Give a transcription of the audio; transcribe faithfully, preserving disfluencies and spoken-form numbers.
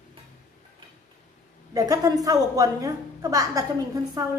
Để cắt thân sau của quần nhé. Các bạn đặt cho mình thân sau.